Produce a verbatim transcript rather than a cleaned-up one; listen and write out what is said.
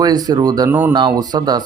ನಿರ್ವಹಿಸಿರುವುದನ್ನು ನಾವು ಸದಾ.